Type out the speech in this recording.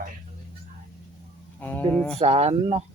อ๋อ เป็นศาลเนาะ